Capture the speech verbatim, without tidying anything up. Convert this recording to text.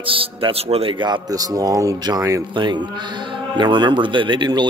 That's, that's where they got this long, giant thing. Now remember, they, they didn't really